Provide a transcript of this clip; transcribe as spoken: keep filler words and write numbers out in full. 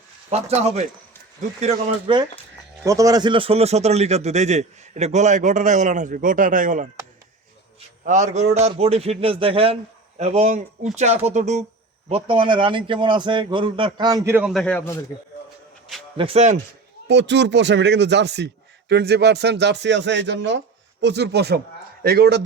বাচ্চা হবে, দুধ কিরকম আসবে? গতবারে ছিল ষোলো সতেরো লিটার দুধ। এই যে এটা গলায় গোটাটাই গলান আসবে, গোটাটাই গলান। আর গরুটার বডি ফিটনেস দেখেন এবং উঁচা কতটুক, বর্তমানে রানিং কেমন আছে, গরুটার কান কিরকম দেখায় আপনাদেরকে। দেখছেন প্রচুর পশম, এটা কিন্তু jersey, twenty percent jersey আছে, এই জন্য প্রচুর পশম। এই গরুটা।